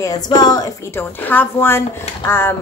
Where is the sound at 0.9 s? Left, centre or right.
Left.